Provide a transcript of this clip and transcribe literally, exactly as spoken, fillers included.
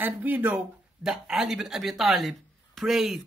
And we know that Ali bin Abi Talib prayed.